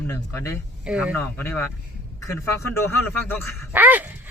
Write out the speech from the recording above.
หนึ่งก่อนดิ เออ ถามน้องก่อนดิว่าขึ้นฟังคอนโดเฮาหรือฟังตรงข้าม